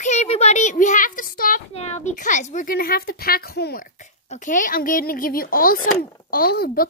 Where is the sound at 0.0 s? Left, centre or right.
Left.